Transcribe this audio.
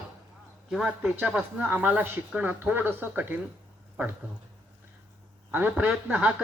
किंवा त्याच्यापासून आम्हाला शिकणं थोडंसं कठीण पडतं. आम्ही प्रयत्न हा.